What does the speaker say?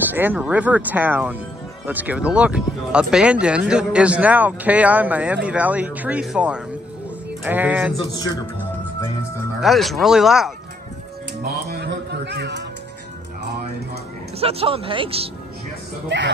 And Rivertown. Let's give it a look. Abandoned is now KI Miami Valley Tree Farm. And that is really loud. Is that Tom Hanks?